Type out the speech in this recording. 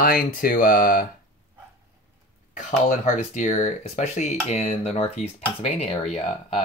To cull and harvest deer, especially in the Northeast Pennsylvania area.